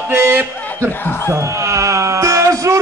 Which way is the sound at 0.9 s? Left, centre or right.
Left.